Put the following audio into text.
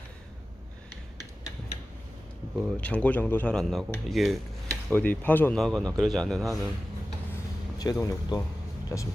뭐 잔고장도 잘 안 나고 이게 어디 파손 나거나 그러지 않는 한은 제동력도 좋습니다.